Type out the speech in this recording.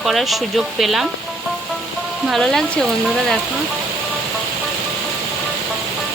করার সুযোগ পেলাম। ভালো লাগছে বন্ধুরা, দেখো।